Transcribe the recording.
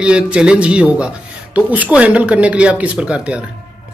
लिए एक चैलेंज ही होगा, तो उसको हैंडल करने के लिए आप किस प्रकार तैयार हैं?